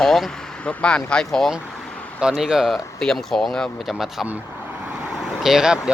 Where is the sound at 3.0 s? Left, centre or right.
Centre.